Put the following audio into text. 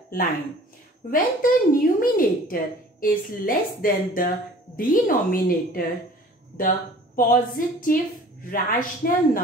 line. When the numerator is less than the denominator, the positive rational